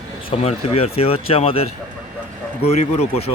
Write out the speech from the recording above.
সম্মানিত ভিউয়ার্স, এ হচ্ছে আমাদের গৌরীপুর উপশহর।